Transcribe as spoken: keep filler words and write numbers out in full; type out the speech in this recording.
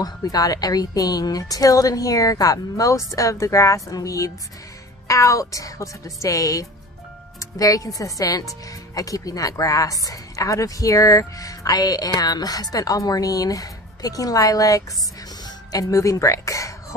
We got everything tilled in here, got most of the grass and weeds out. We'll just have to stay very consistent at keeping that grass out of here. I am, I spent all morning picking lilacs and moving brick.